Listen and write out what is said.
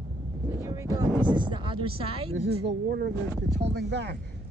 So here we go. This is the other side. This is the water that it's holding back.